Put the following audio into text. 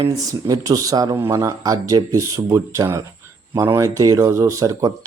Friends, మీరు చూస్తారు మన ఆర్జేపీ సుబ్బు ఛానల్. మనమైతే ఈరోజు సరికొత్త.